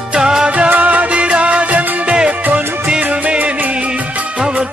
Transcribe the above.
രാജാതിരാജന്റെ പൊൻതിരുമേനി അവർ.